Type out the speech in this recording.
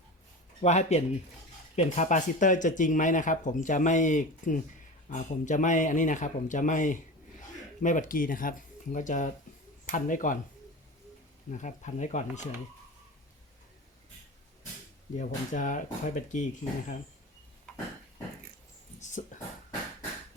ว่าให้เปลี่ยน capacitor จะจริงไหมนะครับ ผมจะไม่อันนี้นะครับ ผมจะไม่บัดกรีนะครับ ผมก็จะพันไว้ก่อน นะครับ พันไว้ก่อนเฉยๆเดี๋ยวผมจะค่อยบัดกรีอีกทีนะครับ